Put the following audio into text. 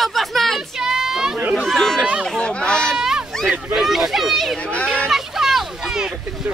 Basman!